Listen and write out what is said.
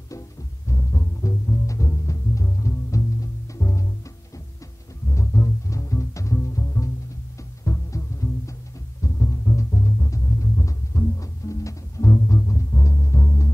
(no speech)